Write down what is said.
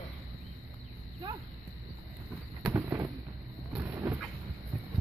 Go.